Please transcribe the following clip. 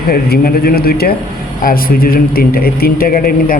ডিমারের জন্য দুইটা আর সুইচের জন্য তিনটা। এই তিনটা গার্ডের মধ্যে।